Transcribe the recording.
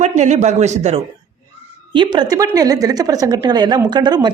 ಪ್ರತಿಭಟನೆಯಲ್ಲಿ ಭಾಗವಹಿಸಿದ್ದರು. ಈ ಪ್ರತಿಭಟನೆಯಲ್ಲಿ ದಲಿತ ಪರ ಸಂಘಟನೆಗಳ ಎಲ್ಲ ಮುಖಂಡರು.